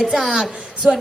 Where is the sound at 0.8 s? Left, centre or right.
Right.